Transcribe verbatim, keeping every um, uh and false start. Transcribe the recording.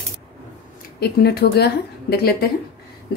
एक मिनट हो गया है, देख लेते हैं।